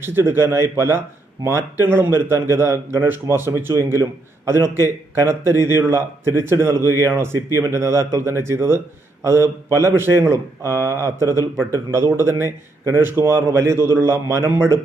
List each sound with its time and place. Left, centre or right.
0.0 s speech: right